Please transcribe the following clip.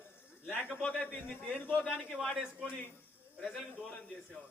లేకపోతే దీన్ని దేనికో దానికి వాడేసుకొని ప్రజలకు దూరం చేసేవారు.